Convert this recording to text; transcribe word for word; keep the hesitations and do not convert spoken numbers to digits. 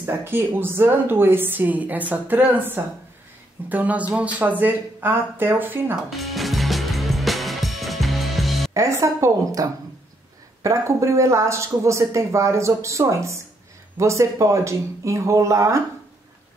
Daqui, usando esse, essa trança, então nós vamos fazer até o final. Essa ponta, para cobrir o elástico, você tem várias opções. Você pode enrolar